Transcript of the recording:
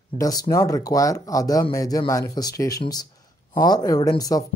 Does not require other major manifestations or evidence of